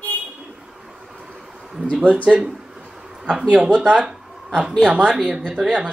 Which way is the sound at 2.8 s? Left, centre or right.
Centre.